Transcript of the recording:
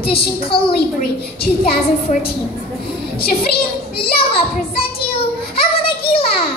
Competition Colibri 2014. Shifrin Lova present you Hava Nagila.